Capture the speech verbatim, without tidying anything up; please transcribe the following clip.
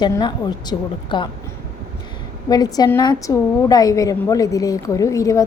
വെളിച്ചെണ്ണ ഒഴിച്ചു കൊടുക്കാം. വെളിച്ചെണ്ണ ചൂടായി വരുമ്പോൾ ഇതിലേക്കൊരു ഇരുപത്.